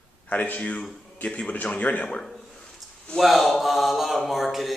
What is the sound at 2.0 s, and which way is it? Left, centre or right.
Speech, centre.